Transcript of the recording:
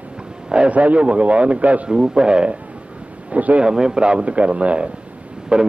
ऐसा जो भगवान का स्वरूप है उसे हमें प्राप्त करना है।